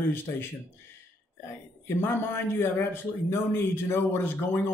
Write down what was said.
News station. In my mind, you have absolutely no need to know what is going